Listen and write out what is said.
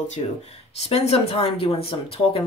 To spend some time doing some talking.